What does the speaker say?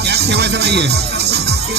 Gap ठेवायचा नाहीये.